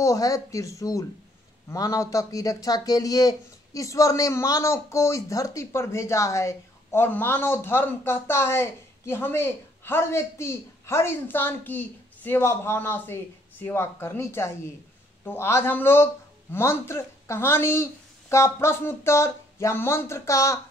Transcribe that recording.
वो है त्रिशूल। मानवता की रक्षा के लिए ईश्वर ने मानव को इस धरती पर भेजा है और मानव धर्म कहता है कि हमें हर व्यक्ति, हर इंसान की सेवा भावना से सेवा करनी चाहिए। तो आज हम लोग मंत्र कहानी का प्रश्न उत्तर या मंत्र का।